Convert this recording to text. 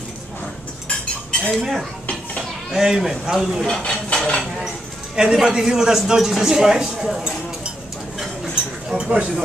Amen. Amen. Hallelujah. Anybody here who doesn't know Jesus Christ? Of course you know.